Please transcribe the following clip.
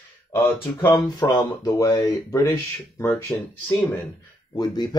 to come from the way British merchant seamen would be